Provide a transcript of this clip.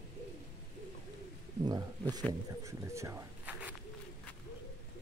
No, Losieńka przyleciała.